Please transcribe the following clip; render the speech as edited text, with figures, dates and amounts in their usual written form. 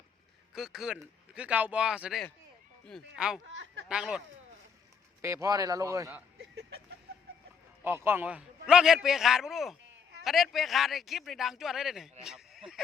คึกคื้นคือเก่าบ่ซะเด้ เอา นั่งรถ เปพ่อนี่ละลูกเอ้ย ออกกล้องวะ ลองเฮ็ดเปขาดบ่ดู คันเฮ็ดเปขาดในคลิปนี่ดังจวดเลยเด้นี่